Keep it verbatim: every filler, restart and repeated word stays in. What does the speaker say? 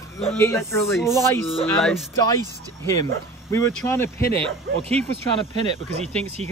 It Literally sliced and sliced. diced him. We were trying to pin it, or Keith was trying to pin it because he thinks he